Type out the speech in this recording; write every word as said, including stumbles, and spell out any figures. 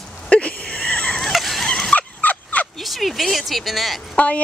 You should be videotaping that. I